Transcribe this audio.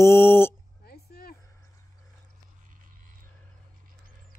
Nice.